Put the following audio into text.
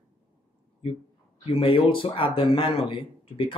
You may also add them manually to be